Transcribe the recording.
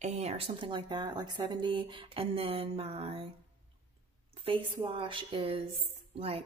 or something like that, like 70. And then my face wash is like